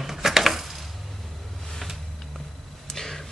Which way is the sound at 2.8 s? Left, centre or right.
Centre.